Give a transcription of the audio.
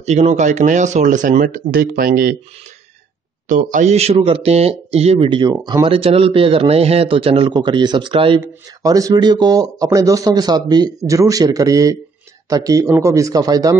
इग्नू का एक नया सोल्ड असाइनमेंट देख पाएंगे। तो आइए शुरू करते हैं ये वीडियो। हमारे चैनल पे अगर नए हैं तो चैनल को करिए सब्सक्राइब और इस वीडियो को अपने दोस्तों के साथ भी ज़रूर शेयर करिए ताकि उनको भी इसका फ़ायदा।